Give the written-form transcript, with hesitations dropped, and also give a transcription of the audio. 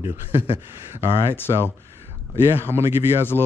Do. All right, so yeah, I'm gonna give you guys a little